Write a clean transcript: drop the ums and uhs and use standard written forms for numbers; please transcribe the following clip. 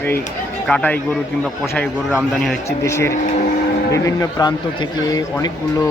এই কাটাই গরু কিংবা কসাই গরুর আমদানি হচ্ছে। দেশের বিভিন্ন প্রান্ত থেকে অনেকগুলো।